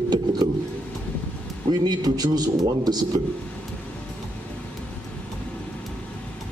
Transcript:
Technical. We need to choose one discipline.